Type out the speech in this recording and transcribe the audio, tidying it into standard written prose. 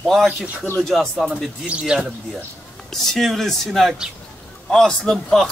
Baki Kılıçaslan'ı bir dinleyelim diye. Sivrisinek, Aslım Pak.